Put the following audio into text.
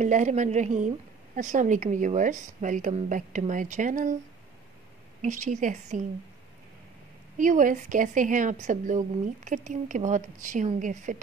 बिस्मिल्लाहिर्रहमानिर्रहीम। अस्सलाम वालेकुम viewers, welcome back to my channel Mishti Tehseen. Viewers, कैसे हैं आप सब लोग? उम्मीद करती हूँ कि बहुत अच्छे होंगे, फिट।